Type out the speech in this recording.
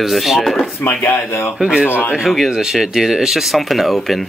Gives a shit. Swampert's my guy though. Who gives a shit, dude? It's just something to open.